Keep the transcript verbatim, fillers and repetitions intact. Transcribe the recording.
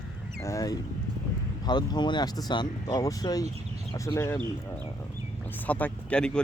এই ভারত ভ্রমণে আসতে চান, তো অবশ্যই আসলে ছাতা ক্যারি করে।